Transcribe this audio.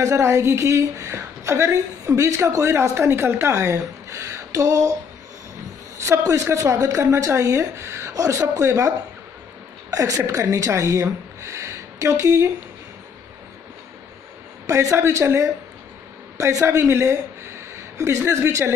नज़र आएगी कि अगर बीच का कोई रास्ता निकलता है तो सबको इसका स्वागत करना चाहिए और सबको ये बात एक्सेप्ट करनी चाहिए, क्योंकि पैसा भी चले, पैसा भी मिले, बिजनेस भी चले।